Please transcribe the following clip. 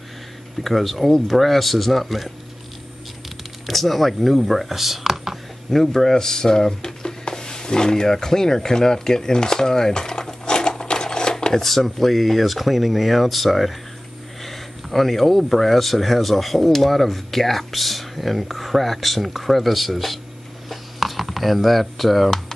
because old brass is not meant. It's not like new brass. New brass, the cleaner cannot get inside. It simply is cleaning the outside. On the old brass, it has a whole lot of gaps and cracks and crevices, and that